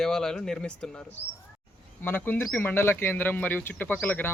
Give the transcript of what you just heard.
దేవాలయాలు నిర్మిస్తున్నారు. మన కుందుర్పి మండల కేంద్రం మరియు చుట్టుపక్కల.